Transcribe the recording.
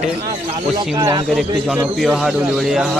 পশ্চিমবঙ্গের একটি জনপ্রিয় হাট উলুবেড়িয়া হাট।